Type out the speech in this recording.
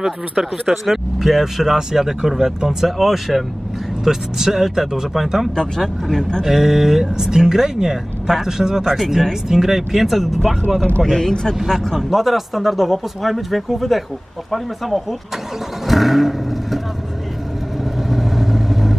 Nawet w lusterku wstecznym. Pierwszy raz jadę korwetą C8. To jest 3LT, dobrze pamiętam? Dobrze, pamiętasz? Stingray? Nie. Tak to się nazywa? Tak. Stingray. Stingray 502 chyba tam konie. 502 konie. No a teraz standardowo posłuchajmy dźwięku wydechu. Odpalimy samochód. Teraz brzmi.